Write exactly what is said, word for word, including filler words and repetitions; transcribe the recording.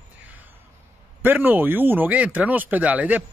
Per noi uno che entra in ospedale ed è